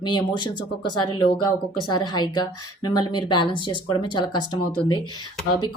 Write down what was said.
మీ emotions ఒక్కొక్కసారి లోగా, ఒక్కొక్కసారి హైగా మిమ్మల్ని మీరు బ్యాలెన్స్ చేసుకోవడమే చాలా కష్టమవుతుంది.